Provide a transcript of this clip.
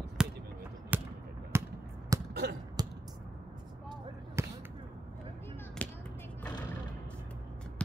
익숙해지면 왼쪽 눈이 될 거야. 여기가 가운데가.